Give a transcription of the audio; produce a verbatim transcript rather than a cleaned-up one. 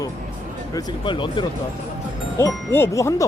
그래서 지금 빨리 런 때렸다. 어? 와, 뭐 한다.